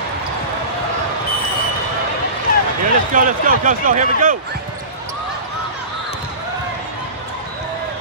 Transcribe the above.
Here, let's go, let's go, let's go. Here we go.